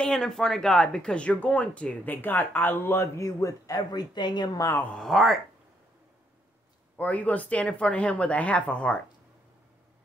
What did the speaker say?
In front of God, because you're going to, that God, I love you with everything in my heart. Or are you going to stand in front of him with a half a heart?